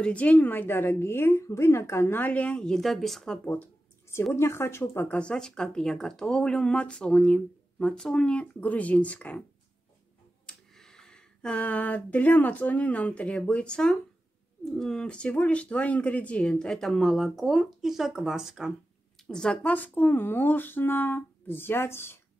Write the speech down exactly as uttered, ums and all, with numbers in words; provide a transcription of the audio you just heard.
Добрый день, мои дорогие! Вы на канале Еда без хлопот. Сегодня хочу показать, как я готовлю мацони. Мацони грузинская. Для мацони нам требуется всего лишь два ингредиента. Это молоко и закваска. Закваску можно взять